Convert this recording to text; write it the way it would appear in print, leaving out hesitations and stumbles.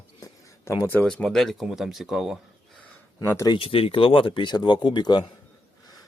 Там оце ось модель, кому там цікаво. На 3,4 кВт, 52 кубіка.